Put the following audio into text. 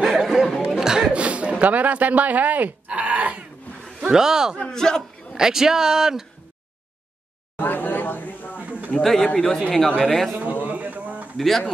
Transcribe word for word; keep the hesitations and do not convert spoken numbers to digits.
Kamera standby, hey. Roll. Siap. Action. Ente ieu video sih enggak beres. Di dia tuh.